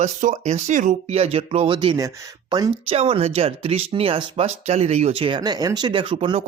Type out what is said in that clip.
280 રૂપિયા જેટલો વધીને 55,030ની આસપાસ ચાલી રહ્યો છે અને એનસીડેક્સ ઉપરનો.